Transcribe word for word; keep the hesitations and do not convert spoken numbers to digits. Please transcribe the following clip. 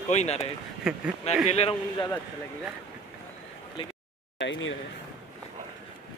कोई ना रहे, मैं अकेले रहूँ मुझे ज़्यादा अच्छा लगेगा, लेकिन ही नहीं रहे।